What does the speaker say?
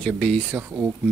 Bezig ook.